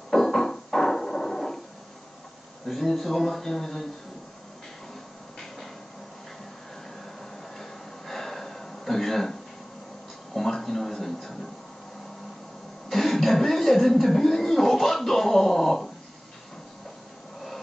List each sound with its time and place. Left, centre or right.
0.1 s music: centre
2.7 s speech: centre
8.1 s gasp: centre
10.3 s speech: centre
12.9 s chuckle: centre